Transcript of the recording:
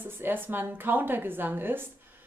Es erstmal ein Countergesang ist.